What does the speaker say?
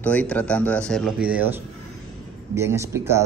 Estoy tratando de hacer los videos bien explicados.